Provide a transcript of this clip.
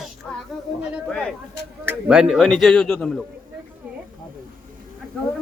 ભાઈ, હવે નીચે જોજો તમે લોકો.